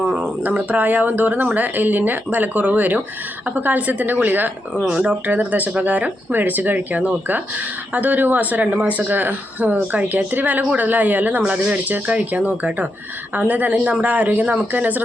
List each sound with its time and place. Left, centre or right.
0.0 s a woman's voice: right
4.7 s speech: centre